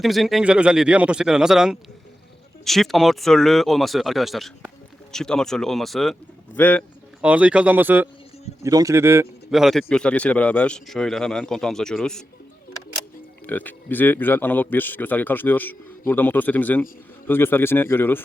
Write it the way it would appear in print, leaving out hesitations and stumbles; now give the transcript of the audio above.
Motosikletimizin en güzel özelliği diğer motosikletlere nazaran çift amortisörlü olması arkadaşlar. Çift amortisörlü olması ve arıza ikaz lambası, gidon kilidi ve hareket göstergesiyle beraber şöyle hemen kontağımızı açıyoruz. Evet, bizi güzel analog bir gösterge karşılıyor. Burada motosikletimizin hız göstergesini görüyoruz.